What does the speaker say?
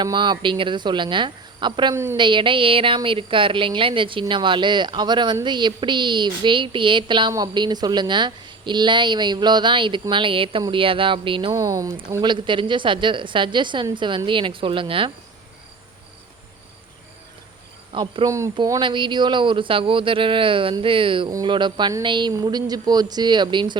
அப்படிங்கிறத சொல்லுங்கள். அப்புறம் இந்த எடை ஏறாமல் இருக்கார் இல்லைங்களா இந்த சின்ன வாள், அவரை வந்து எப்படி வெயிட் ஏற்றலாம் அப்படின்னு சொல்லுங்கள். இல்லை இவன் இவ்வளோ தான், இதுக்கு மேலே ஏற்ற முடியாதா அப்படின்னும் உங்களுக்கு தெரிஞ்ச சஜஷன்ஸை வந்து எனக்கு சொல்லுங்கள். அப்புறம் போன வீடியோவில் ஒரு சகோதரர் வந்து உங்களோட பண்ணை முடிஞ்சு போச்சு அப்படின்னு.